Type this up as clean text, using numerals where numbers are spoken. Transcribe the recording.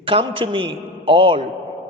Come to me all.